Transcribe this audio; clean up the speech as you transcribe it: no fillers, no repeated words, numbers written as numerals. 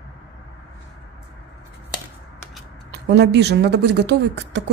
Он обижен. Надо быть готовой к такой.